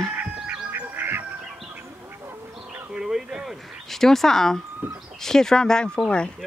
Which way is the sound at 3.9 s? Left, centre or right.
Centre.